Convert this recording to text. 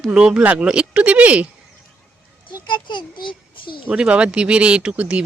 লোভ লাগলো, একটু দিবি? ঠিক আছে, দিচ্ছি। ওরে বাবা, দিবি রে, এটুকু দিবি।